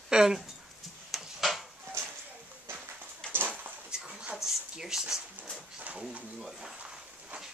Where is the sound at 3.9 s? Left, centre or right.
Centre.